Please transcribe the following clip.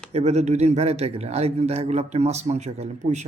এবারে 2 দিন বেড়াইতে গেলেন, আরেকদিন দেখা গেলো আপনি মাছ মাংস খেলেন, পুঁই।